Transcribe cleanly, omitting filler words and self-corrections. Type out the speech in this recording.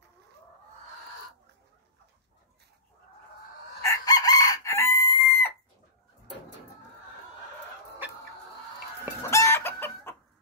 (no speech)